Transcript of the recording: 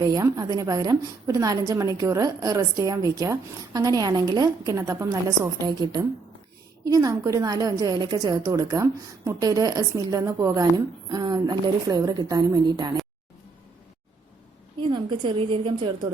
ചെയ്യാം. അതിന് പകരം ഒരു 4-5 മണിക്കൂർ റെസ്റ്റ് ചെയ്യാൻ വയ്ക്കുക. അങ്ങനെയാണെങ്കിൽ കിണ്ണത്തപ്പം നല്ല സോഫ്റ്റായി കിട്ടും. ഇനി നമുക്കൊരു 4-5 ഏലക്ക ചേർത്ത് കൊടുക്കാം. മുട്ടയുടെ സ്മെല്ലൊന്ന് പോകാനും നല്ലൊരു ഫ്ലേവർ കിട്ടാനും വേണ്ടിയിട്ടാണ്. ഇനി നമുക്ക് ചെറിയ ജീരകം ചേർത്ത്.